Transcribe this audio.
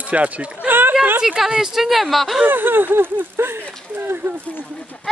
Fiacik. Fiacik, ale jeszcze nie ma.